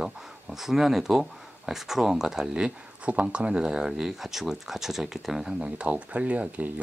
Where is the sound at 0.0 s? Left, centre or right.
Centre.